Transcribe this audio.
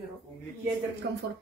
Ядерный. Комфорт.